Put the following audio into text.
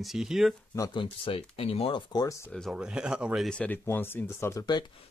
See here, not going to say anymore, of course, as I already said it once in the starter pack.